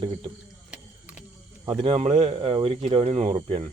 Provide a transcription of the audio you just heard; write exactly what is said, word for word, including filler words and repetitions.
കിട്ടും. അതിന് നമ്മൾ ഒരു കിലോന് നൂറ് റുപ്യാണ്.